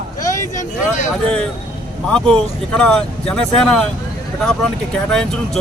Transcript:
అదే మాకు ఇక్కడ జనసేన పిఠాపురానికి కేటాయించడం.